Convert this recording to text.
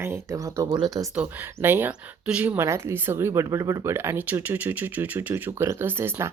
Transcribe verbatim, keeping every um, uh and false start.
आहे. तेव्हा तो बोलत असतो, नाही हं, तुझी मनातली सगळी बडबड बडबड आणि चुचू चुचू चुचू चुचू करत असतेस ना.